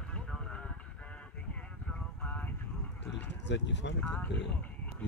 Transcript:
То ли так задние фары так.